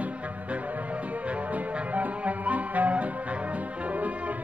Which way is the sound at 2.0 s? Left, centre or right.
Right.